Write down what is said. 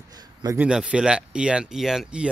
meg mindenféle ilyen.